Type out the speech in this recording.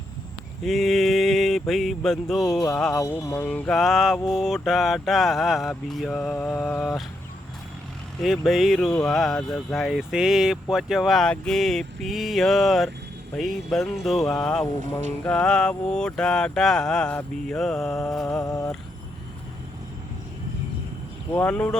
એ ભાઈ બંધો, આવો મંગાવો ટાટા બિયર. એ બૈરો આજ જાય છે 5 વાગે પિયર. ભાઈ બંધો, આવો મંગાવો ટાટા બિયર. કોનુડો.